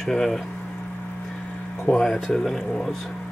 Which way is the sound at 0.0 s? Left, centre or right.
Centre.